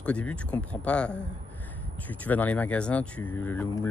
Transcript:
Au début, tu comprends pas. Tu vas dans les magasins, le